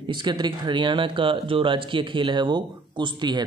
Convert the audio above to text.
इसके अतिरिक्त हरियाणा का जो राजकीय खेल है वो कुश्ती है।